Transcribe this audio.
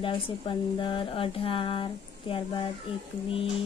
આવશે 15, 18, ત્યારબાદ 21.